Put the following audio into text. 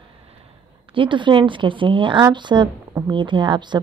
जी तो फ्रेंड्स, कैसे हैं आप सब? उम्मीद है आप सब।